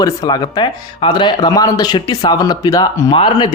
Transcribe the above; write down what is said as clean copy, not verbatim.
ಮುಂದುವರಿಸಲಾಗುತ್ತೆ. ಆದರೆ ರಮಾನಂದ ಶೆಟ್ಟಿ ಸಾವನ್ನಪ್ಪಿದ ಮಾರನೇ